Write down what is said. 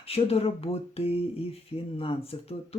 Щодо роботи і фінансів, то тут